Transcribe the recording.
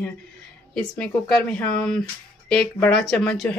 इसमें कुकर में हम एक बड़ा चम्मच जो है।